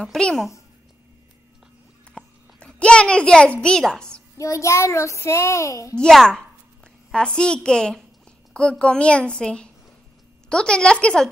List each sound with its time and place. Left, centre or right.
0.0 s a child's voice: centre
2.1 s a sound: centre
3.6 s a child's voice: centre
4.4 s a child's voice: left
5.9 s a child's voice: centre